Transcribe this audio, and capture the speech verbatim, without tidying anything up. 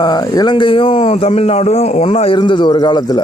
இலங்கையும் தமிழ்நாடும் ஒன்றா இருந்தது ஒரு காலத்தில்.